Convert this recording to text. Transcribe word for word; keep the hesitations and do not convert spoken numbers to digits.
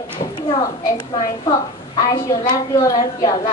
No, it's my fault. I should let you live your life.